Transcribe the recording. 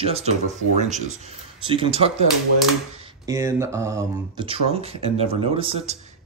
Just over 4 inches. So you can tuck that away in the trunk and never notice it.